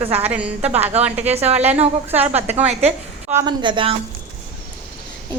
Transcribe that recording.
ఒకసారి ఎంత బాగా వంట చేసేవాళ్ళైనా ఒక్కొక్కసారి బద్ధకం అయితే కామన్ కదా.